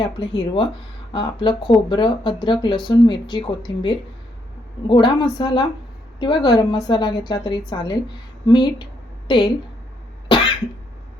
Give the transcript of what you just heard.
आपलं हिरवं, आपलं खोबरं, अद्रक, लसूण, मिरची, कोथिंबीर, गोडा मसाला किंवा गरम मसाला घेतला तरी चालेल, मीठ, तेल.